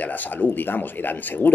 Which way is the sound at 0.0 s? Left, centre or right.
Left.